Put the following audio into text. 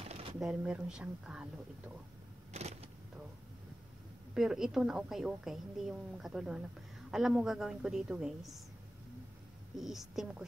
Dahil meron siyang kalo ito. Ito. Pero ito na okay-okay. Hindi yung katulad. Alam mo gagawin ko dito, guys. I-steam ko.